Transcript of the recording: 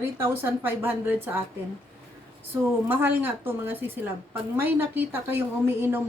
3,500 sa atin. So, mahal nga to, mga sisilab. Pag may nakita kayong umiinom